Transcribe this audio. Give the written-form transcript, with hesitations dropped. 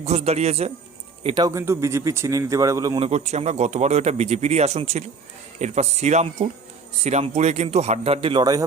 ঘোষ দাঁড়িয়েছে, এটাও কিন্তু বিজেপি ছিনিয়ে নিতে পারে বলে মনে করছি আমরা। গতবারও এটা বিজেপিরই আসন ছিল। এরপর শ্রীরামপুরে কিন্তু হাড্ডাহাড্ডি লড়াই হবে।